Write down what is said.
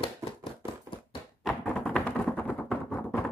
(no speech)